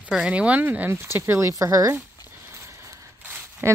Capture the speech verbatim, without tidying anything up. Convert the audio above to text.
for anyone, and particularly for her. And